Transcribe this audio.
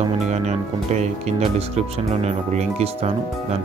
కానీ అనుకుంటే కింద డిస్క్రిప్షన్లో నేను ఒక లింక్ ఇస్తాను, దాని.